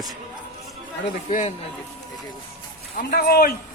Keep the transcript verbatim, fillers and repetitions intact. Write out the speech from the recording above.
আরো দেখবেন। আমরা কই।